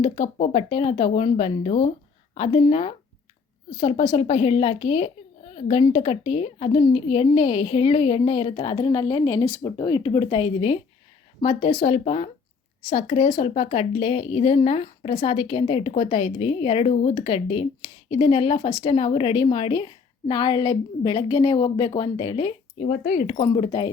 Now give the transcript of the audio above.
ಒಂದು ಕಪ್ಪು ಬಟ್ಟೆನ ತೊಗೊಂಡು ಬಂದು ಅದನ್ನು ಸ್ವಲ್ಪ ಸ್ವಲ್ಪ ಎಳ್ಳಾಕಿ ಗಂಟು ಕಟ್ಟಿ ಅದನ್ನ ಎಣ್ಣೆ, ಎಳ್ಳು ಎಣ್ಣೆ ಇರುತ್ತಲ್ಲ, ಅದರಲ್ಲೇ ನೆನೆಸ್ಬಿಟ್ಟು ಇಟ್ಬಿಡ್ತಾಯಿದ್ವಿ. ಮತ್ತು ಸ್ವಲ್ಪ ಸಕ್ಕರೆ, ಸ್ವಲ್ಪ ಕಡಲೆ ಇದನ್ನು ಪ್ರಸಾದಕ್ಕೆ ಅಂತ ಇಟ್ಕೋತಾ ಇದ್ವಿ. 2 ಊದು ಕಡ್ಡಿ ಇದನ್ನೆಲ್ಲ ಫಸ್ಟೇ ನಾವು ರೆಡಿ ಮಾಡಿ ನಾಳೆ ಬೆಳಗ್ಗೆನೇ ಹೋಗಬೇಕು ಅಂತೇಳಿ ಇವತ್ತು ಇಟ್ಕೊಂಡ್ಬಿಡ್ತಾಯಿದ್ವಿ.